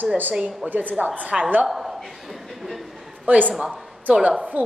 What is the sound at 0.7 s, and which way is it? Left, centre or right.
Speech, right.